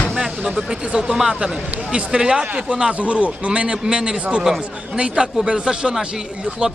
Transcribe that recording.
Методом би прийти з автоматами і стріляти по нас вгору, ну ми не відступимось. Вони і так побили. За що наші хлопці?